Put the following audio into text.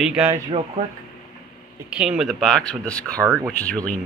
You guys real quick. It came with a box with this card, which is really